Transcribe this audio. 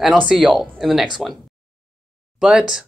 And I'll see y'all in the next one. But